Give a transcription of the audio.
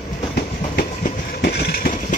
(no speech)